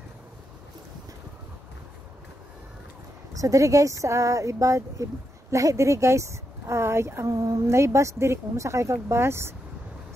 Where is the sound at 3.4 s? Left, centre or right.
Right.